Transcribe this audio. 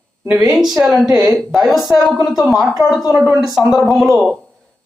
నువ్వేం చేయాలంటే దైవ సేవకునితో మాట్లాడుతున్నటువంటి సందర్భంలో.